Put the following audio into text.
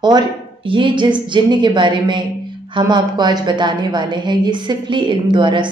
और ये जिस जिन्न के बारे में हम आपको आज बताने वाले हैं, ये सिफली इल्म द्वारा